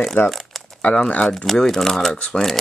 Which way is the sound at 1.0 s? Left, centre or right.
Left.